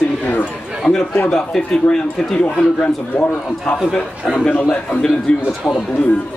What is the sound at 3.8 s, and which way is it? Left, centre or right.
Speech, centre.